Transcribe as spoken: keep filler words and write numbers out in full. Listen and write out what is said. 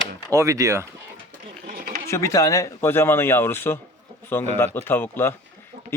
O video. Şu bir tane kocamanın yavrusu. Zonguldaklı tavukla.